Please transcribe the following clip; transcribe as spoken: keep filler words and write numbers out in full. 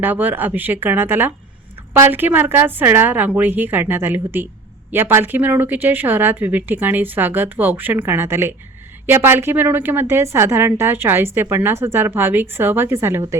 कुंडावर अभिषेक करण्यात आला. पालखी मार्गात सडा रांगोळीही काढण्यात आली होती. या पालखी मिरवणुकीचे शहरात विविध ठिकाणी स्वागत व औक्षण करण्यात आले. या पालखी मिरवणुकीमध्ये साधारणतः चाळीस ते पन्नास हजार भाविक सहभागी झाले होते.